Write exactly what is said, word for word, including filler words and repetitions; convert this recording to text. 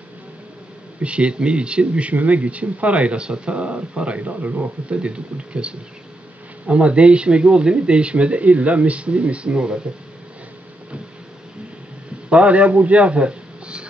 Bir şey etmeyi için, düşmemek için parayla satar, parayla alır. O vakitte dedikodu kesilir. Ama değişmek oldu mu değişmede illa misli misli olacak. Kâle Ebu Cafer.